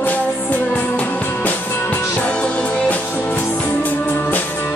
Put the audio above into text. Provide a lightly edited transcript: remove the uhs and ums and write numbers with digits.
Sharp on the mur, je suis sûre.